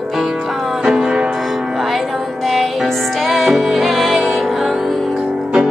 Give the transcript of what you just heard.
Be gone. Why don't they stay young?